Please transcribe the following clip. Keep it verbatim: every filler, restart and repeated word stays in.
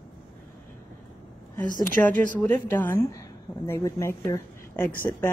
As the judges would have done when they would make their exit back.